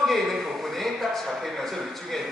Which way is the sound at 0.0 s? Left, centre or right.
Centre.